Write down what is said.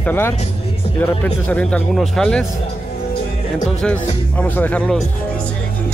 Instalar y de repente se avienta algunos jales. Entonces vamos a dejarlos.